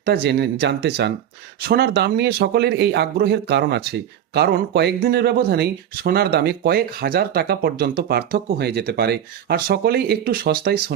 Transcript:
তা জানতে চান। সোনার দাম নিয়ে সকলের এই আগ্রহের কারণ আছে, কারণ কয়েকদিনের ব্যবধানেই সোনার দামে কয়েক হাজার টাকা পর্যন্ত পার্থক্য হয়ে যেতে পারে। আর সকলেই একটু সস্তায়।